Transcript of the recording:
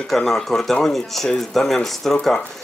Na akordeonie dzisiaj jest Damian Stroka.